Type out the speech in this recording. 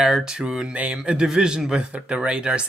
To name a division with the Raiders.